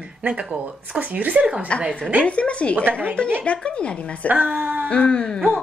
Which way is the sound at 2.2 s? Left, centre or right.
Left.